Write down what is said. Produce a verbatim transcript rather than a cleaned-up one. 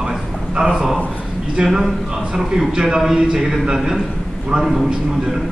있습니다. 따라서 이제는 어, 새롭게 육자회담이 재개된다면 우라늄 농축 문제는